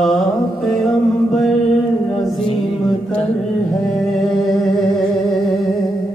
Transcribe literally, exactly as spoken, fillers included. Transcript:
पे अंबर अजीम तर है।